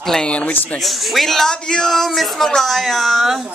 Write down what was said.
Playing, we just playing. We love you, Miss Mariah.